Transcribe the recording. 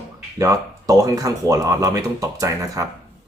แล้วโต๊ะข้างๆหัวเราะเราไม่ต้องตกใจนะครับ